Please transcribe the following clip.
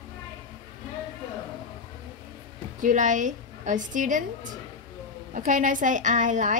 You like a student? Okay, now say I like.